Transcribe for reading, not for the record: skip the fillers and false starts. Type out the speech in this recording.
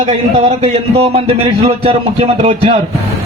ఇంతవరకు ఎంతో మంది మినిస్టర్లు వచ్చారు, ముఖ్యమంత్రులు వచ్చినారు.